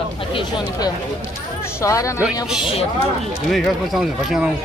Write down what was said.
Aqui, Júnior, aqui, ó. Chora na minha buceta.